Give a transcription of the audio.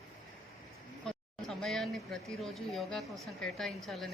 కొంత సమయాన్ని ప్రతిరోజు యోగా కోసం కేటాయించాలని.